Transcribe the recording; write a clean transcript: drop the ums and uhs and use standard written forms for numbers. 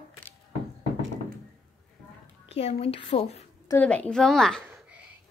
Que é muito fofo. Tudo bem, vamos lá.